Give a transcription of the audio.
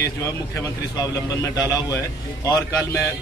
जो है मुख्यमंत्री स्वावलंबन में डाला हुआ है और कल मैं।